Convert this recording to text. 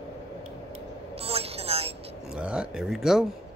Moissanite. All right, there we go.